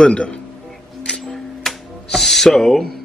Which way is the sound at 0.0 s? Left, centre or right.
Left.